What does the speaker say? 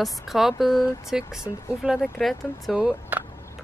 Das Kabel, Zeugs und Aufladegerät und so.